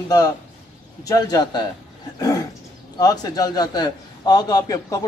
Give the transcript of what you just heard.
बंदा जल जाता है, आग से जल जाता है, आग आपके कपड़ों।